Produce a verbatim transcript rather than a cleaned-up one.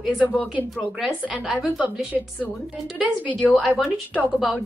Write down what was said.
Is a work in progress and I will publish it soon. In today's video, I wanted to talk about